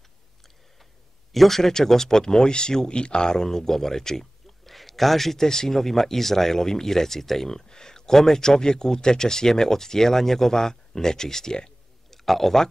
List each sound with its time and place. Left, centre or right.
1.3 s speech: centre; by 3.4 s left
3.4 s speech: centre
7.5 s speech: centre